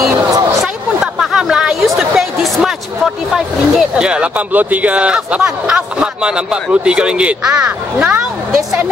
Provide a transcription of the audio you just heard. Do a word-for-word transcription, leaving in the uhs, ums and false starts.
Saya pun tak faham lah. I used to pay this much, forty-five ringgit a Ya, lapan puluh tiga. Half month, half month. Half month empat puluh tiga ringgit. Ah, now they send.